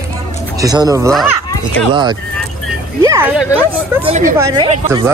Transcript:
She's on the vlog. It's a vlog. Yeah, that's fine, right? It's a vlog.